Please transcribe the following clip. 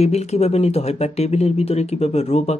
table কিভাবে নিতে হয় বা টেবিলের ভিতরে কিভাবে রো বা